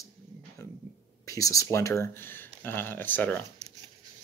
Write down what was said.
piece of splinter, etc.